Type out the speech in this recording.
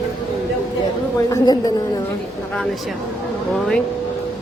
Ang ganda na, no? Nakaano siya. Boing.